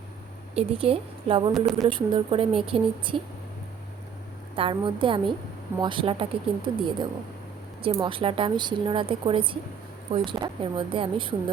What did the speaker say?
এদিকে লবণ হলুদগুলো সুন্দর করে মেখে নিচ্ছি। তার মধ্যে আমি মশলাটাকে কিন্তু দিয়ে দেবো। যে মশলাটা আমি শিলনোড়াতে করেছি ওই মশলাটা এর মধ্যে আমি সুন্দর।